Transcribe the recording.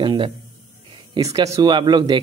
अंदर। इसका शू आप लोग देख।